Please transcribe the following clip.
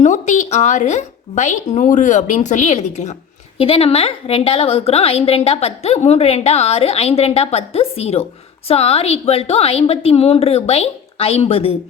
106/100 அப்படின்னு சொல்லி எழுதிக்கலாம். இதை நம்ம ரெண்டால் வகுக்கிறோம். 5 2 10, 3 2 6, 5 2 10, 0. So R equal to 53/50.